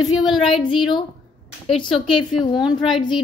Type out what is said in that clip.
If you will write 0, it's okay. If you won't write 0,